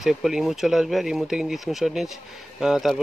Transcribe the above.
Save করলে imo চলে আসবে, আর ইমোতে কিন্তু স্ক্রিনশট নিয়ে তারপর।